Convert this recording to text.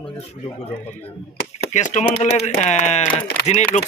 ওনাকে সুযোগ্য জবাব দেবে। কেষ্টমণ্ডলের যিনি লোক।